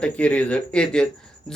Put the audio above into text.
टक्के रिझल्ट येते.